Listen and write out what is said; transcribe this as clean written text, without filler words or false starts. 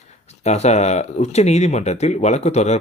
உச்ச நீதிமன்றத்தில் வழக்கு தொடர.